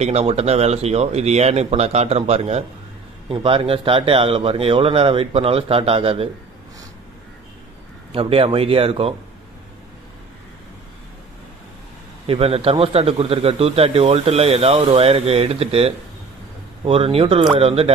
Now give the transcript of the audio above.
மட்டும்தான் வேலை செய்யும். இது ஏன்னு இப்போ நான் காட்டுறேன் பாருங்கள். நீங்கள் பாருங்கள், ஸ்டார்ட்டே ஆகலை பாருங்கள். எவ்வளோ நேரம் வெயிட் பண்ணாலும் ஸ்டார்ட் ஆகாது, அப்படியே அமைதியாக இருக்கும். இப்போ இந்த தெர்மோஸ்டாட்டு கொடுத்துருக்க 230 வோல்ட்டில் ஏதாவது ஒரு ஒயருக்கு எடுத்துகிட்டு ஒரு நியூட்ரல் ஒயரை வந்து